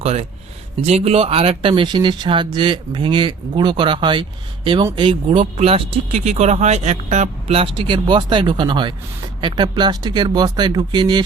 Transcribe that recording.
করে, যেগুলো আর একটা মেশিনের সাহায্যে ভেঙে গুঁড়ো করা হয় এবং এই গুঁড়ো প্লাস্টিককে কী করা হয়, একটা প্লাস্টিকের বস্তায় ঢোকানো হয়। একটা প্লাস্টিকের বস্তায় ঢুকিয়ে নিয়ে।